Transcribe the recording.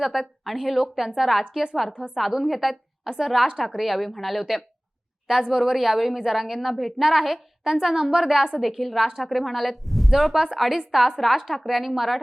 जातात आणि हे लोक त्यांचा राजकीय स्वार्थ साधून घेत आहेत, असं राज ठाकरे यावेळी म्हणाले होते. त्याचबरोबर यावेळी मी जरांगेंना भेटणार आहे, त्यांचा नंबर द्या, असं देखील राज ठाकरे म्हणाले. जवळपास 2.5 तास राज ठाकरे आणि मराठा